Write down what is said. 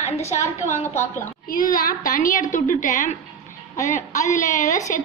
அந்த ஷார்க்கை வாங்க பார்க்கலாம். இதுதான் தனியாக எடுத்து விட்டுட்டேன். அதில் ஏதாவது செத்து.